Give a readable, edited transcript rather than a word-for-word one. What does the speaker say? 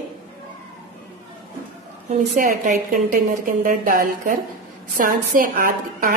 हम इसे airtight container के अंदर डालकर 7 से 8